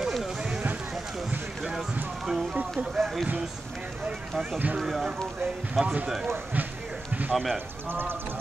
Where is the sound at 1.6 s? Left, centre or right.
Centre.